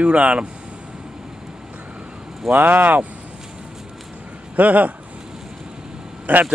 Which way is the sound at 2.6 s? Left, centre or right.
Right.